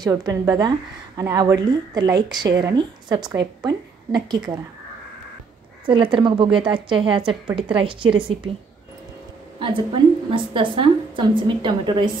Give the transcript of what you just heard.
शेवटपर्यंत बघा आणि आवडली तर लाईक, शेअर आणि सबस्क्राईब पण नक्की करा. चला तर मग बघूयात आजच्या ह्या चटपटीत राईसची रेसिपी. आज आपण मस्त असा चमचमीत टोमॅटो राईस.